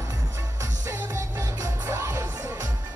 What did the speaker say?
She make me go crazy.